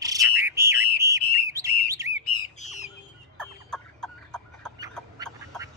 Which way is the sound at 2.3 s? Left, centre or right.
Left.